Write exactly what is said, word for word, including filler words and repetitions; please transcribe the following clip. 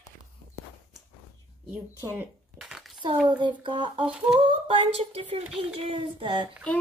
You can, so they've got a whole bunch of different pages. The